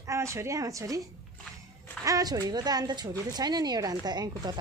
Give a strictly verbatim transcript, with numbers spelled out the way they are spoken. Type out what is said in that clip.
आमा छोरी, आमा छोरी, आमा छोरीको त अन्त छोरी त छैन नि एउटा, अन्त एङ्कु तता।